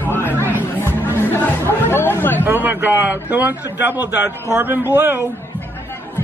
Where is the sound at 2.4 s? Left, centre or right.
Right.